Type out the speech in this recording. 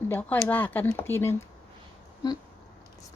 เดี๋ยวค่อยว่ากันทีนึง